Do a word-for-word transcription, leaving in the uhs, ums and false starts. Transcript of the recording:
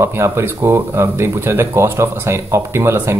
आप यहाँ पर इसको नहीं पूछा जाता है cost of assign optimal assignment.